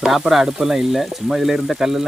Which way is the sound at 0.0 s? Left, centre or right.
Centre.